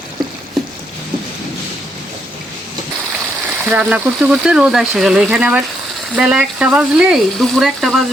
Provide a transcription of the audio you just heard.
রান্না করতে করতে রোদ এসে গেল। এখানে আবার বেলা 1টা বাজলেই, দুপুর 1টা বাজলে।